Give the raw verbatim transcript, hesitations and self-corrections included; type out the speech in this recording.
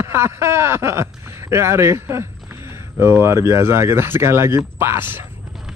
Ya Ari. Luar biasa, kita sekali lagi pas.